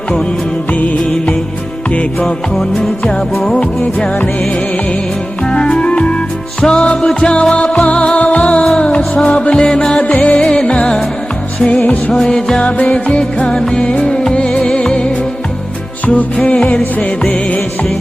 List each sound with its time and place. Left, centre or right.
1.9 s music: left
2.6 s music: centre
5.5 s music: centre
10.0 s music: left
12.1 s music: centre